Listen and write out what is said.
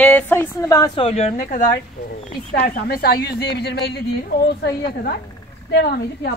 Sayısını ben söylüyorum ne kadar istersen. Mesela 100 diyebilirim, 50 diyelim. O sayıya kadar devam edip yap.